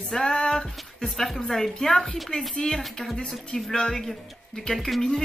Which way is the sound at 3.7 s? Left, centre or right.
Centre.